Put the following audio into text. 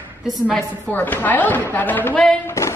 This is my Sephora pile, get that out of the way.